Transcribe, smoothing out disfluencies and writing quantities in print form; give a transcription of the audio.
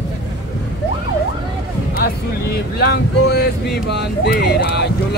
Azul y blanco es mi bandera, yo la